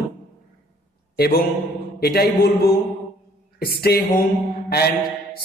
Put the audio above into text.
এবং এটাই বলবো, stay home and.